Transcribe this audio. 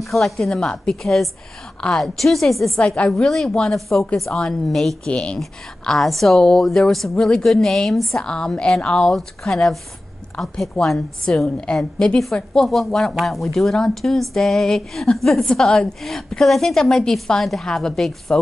Collecting them up because Tuesdays is like I really want to focus on making. So there were some really good names, and I'll pick one soon, and maybe for, well, why don't we do it on Tuesday? Because I think that might be fun to have a big focus.